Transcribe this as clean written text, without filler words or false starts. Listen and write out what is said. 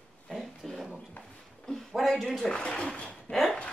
Eh? What are you doing to it? Eh?